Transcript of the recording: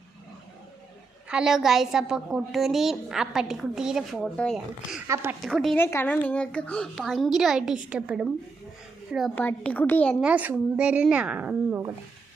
Hello guys, അപ്പോൾ കുട്ടുവിന്റെയും ആ പട്ടിക്കുട്ടീന്റെ ഫോട്ടോയാണ്. ആ പട്ടിക്കുട്ടീനെ കാണാൻ നിങ്ങൾക്ക് ഭയങ്കരമായിട്ട് ഇഷ്ടപ്പെടും. പട്ടിക്കുട്ടി എന്നാ സുന്ദരനാണെന്ന് നോക്കട്ടെ.